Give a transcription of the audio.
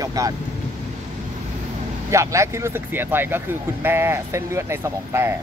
ยวกัน อย่างแรกที่รู้สึกเสียใจก็คือคุณแม่เส้นเลือดในสมองแตก